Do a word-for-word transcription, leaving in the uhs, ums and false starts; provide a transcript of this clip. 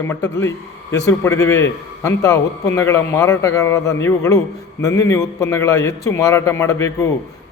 ಮಟ್ಟದಲ್ಲಿ ಹೆಸರು ಪಡೆದಿವೆ. ಅಂತಹ ಉತ್ಪನ್ನಗಳ ಮಾರಾಟಗಾರರಾದ ನೀವುಗಳು ನಂದಿನಿ ಉತ್ಪನ್ನಗಳ ಹೆಚ್ಚು ಮಾರಾಟ ಮಾಡಬೇಕು.